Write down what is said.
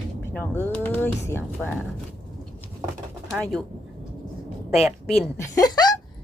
พี่น้องเอ้ย เสียงฟ้า พายุแตดปิ้น